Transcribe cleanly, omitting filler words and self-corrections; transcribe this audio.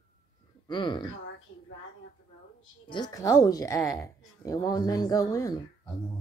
Car came driving up the road and she Just close your eyes. It won't nothing go in them. I know.